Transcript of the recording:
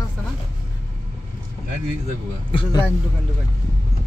আছে না? গাড়ি যাবো। যাই দোকান দোকান।